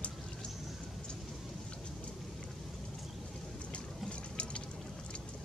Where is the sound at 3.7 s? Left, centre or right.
Left.